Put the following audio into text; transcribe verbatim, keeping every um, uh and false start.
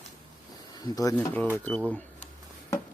Заднє праве крило.